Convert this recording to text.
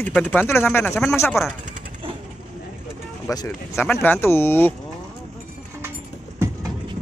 Dibantu-bantu lah sampean. Sampean masak apa ora? Mbak Sun. Sampean bantu.